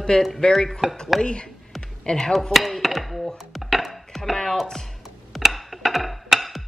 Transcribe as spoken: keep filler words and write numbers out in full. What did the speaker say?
It very quickly, and hopefully it will come out.